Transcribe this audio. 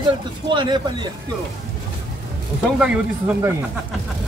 소환해 빨리 학교로. 성당이 어디 있어, 성당이?